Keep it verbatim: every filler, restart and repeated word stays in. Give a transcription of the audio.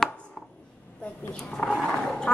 Like we have.